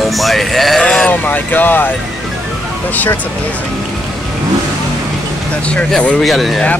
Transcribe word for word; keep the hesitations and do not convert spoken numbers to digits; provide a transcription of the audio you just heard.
Oh, my head. Oh my god. That shirt's amazing. That shirt. Yeah, what do we got in here?